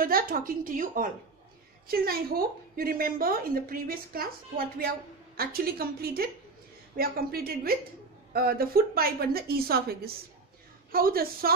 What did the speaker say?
Jodha talking to you all. Children, I hope you remember in the previous class what we have actually completed. We have completed with the food pipe and the esophagus. How the soft